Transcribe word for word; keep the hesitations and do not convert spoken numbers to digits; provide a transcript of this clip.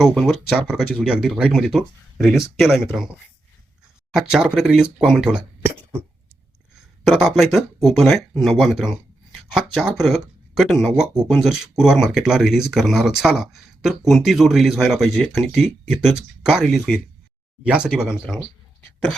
ओपनवर चार फरकाची जोडी अगदी राईटमध्ये तो रिलीज केला आहे मित्रांनो. हा चार फरक रिलीज कॉमन ठेवला आहे. तर आता आपला इथं ओपन आहे नववा मित्रांनो. हा चार फरक कट नववा ओपन जर शुक्रवार मार्केटला रिलीज करणार झाला तर कोणती जोड रिलीज व्हायला पाहिजे आणि ती इथंच का रिलीज होईल, यासाठी बघा मित्रांनो. तर.